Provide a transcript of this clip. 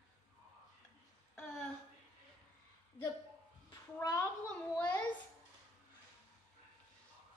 The problem was.